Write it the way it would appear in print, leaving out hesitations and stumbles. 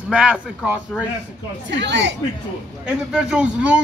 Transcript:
Mass incarceration. Speak to it. Individuals lose.